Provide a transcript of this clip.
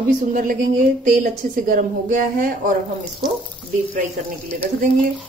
भी सुंदर लगेंगे। तेल अच्छे से गर्म हो गया है और अब हम इसको डीप फ्राई करने के लिए रख देंगे।